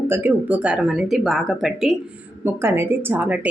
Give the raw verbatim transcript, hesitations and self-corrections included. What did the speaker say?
ముక్కకి ఉప్పు కారం అనేది బాగా పట్టి ముక్క అనేది చాలా.